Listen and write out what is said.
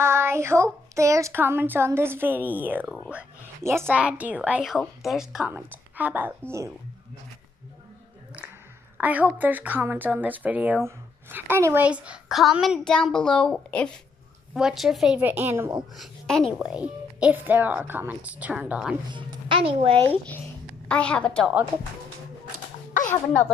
I hope there's comments on this video. Yes, I do. I hope there's comments. How about you? I hope there's comments on this video. Anyways, comment down below what's your favorite animal. Anyway, if there are comments turned on. Anyway, I have a dog. I have another.